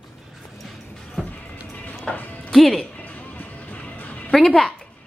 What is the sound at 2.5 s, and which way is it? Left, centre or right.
Speech, centre.